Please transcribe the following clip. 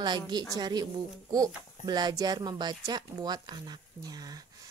Lagi cari buku belajar membaca buat anaknya.